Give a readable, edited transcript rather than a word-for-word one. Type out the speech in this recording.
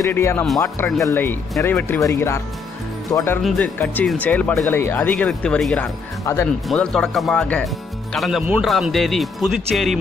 அதிரடியான மாற்றங்களை நிறைவேற்றி வருகிறார். தொடர்ந்து கட்சியின் செயல்பாடுகளை அதிகரித்து வருகிறார். அதன் முதல் தொடக்கமாக கடந்த 3ஆம் தேதி புதுச்சேரி.